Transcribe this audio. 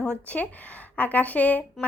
হচ্ছে আকাশে।